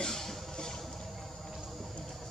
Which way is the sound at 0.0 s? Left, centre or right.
Centre.